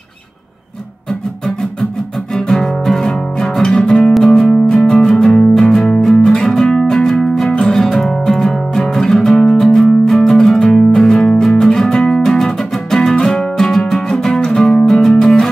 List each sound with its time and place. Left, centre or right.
1.4 s music: centre
3.8 s music: centre